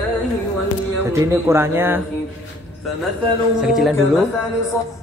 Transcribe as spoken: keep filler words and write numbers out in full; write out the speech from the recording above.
Jadi ini ukurannya saya kecilkan dulu.